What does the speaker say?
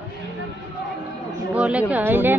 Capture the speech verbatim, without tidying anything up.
बोले के हइले।